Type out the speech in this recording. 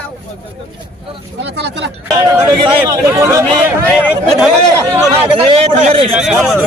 चला चला.